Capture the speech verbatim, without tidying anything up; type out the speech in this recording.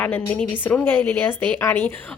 नंदिनी विसरून गेलेली असते आणि.